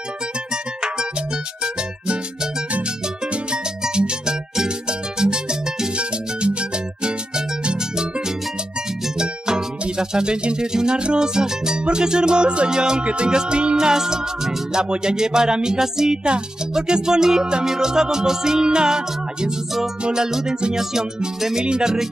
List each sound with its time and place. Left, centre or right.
4.3 s music: right
7.0 s music: right
9.2 s music: right
12.7 s music: right
13.0 s music: right
13.3 s music: right
15.8 s a woman's voice: centre
16.7 s music: right